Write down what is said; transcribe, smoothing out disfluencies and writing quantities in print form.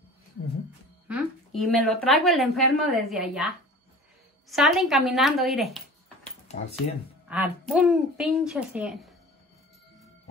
Y me lo traigo el enfermo desde allá. Salen caminando, mire. Al 100. Al pinche 100.